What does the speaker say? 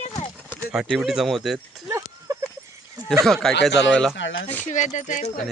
फाटी बिटी जमवतेत. हे बघा काय काय चालवायला. शिवाय. आणि.